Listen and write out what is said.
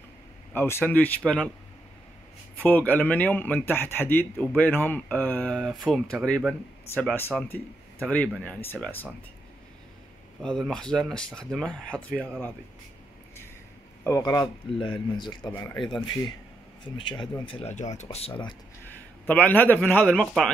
أو sandwich panel، فوق ألمنيوم من تحت حديد، وبينهم فوم تقريبا 7 سنتي، تقريبا يعني 7 سنتي. هذا المخزن استخدمه، أحط فيه أغراضي أو أغراض المنزل. طبعا أيضا فيه مثل ما تشاهدون ثلاجات وغسالات. طبعا الهدف من هذا المقطع.